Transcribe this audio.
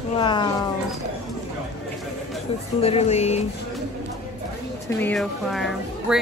Wow. It's literally tomato farm. We're